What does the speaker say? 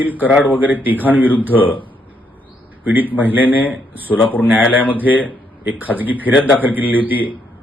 कराड वगैरे तिघांविरुद्ध पीडित महिलेने सोलापूर न्यायालयामध्ये एक खाजगी फिर्याद दाखल केलेली होती.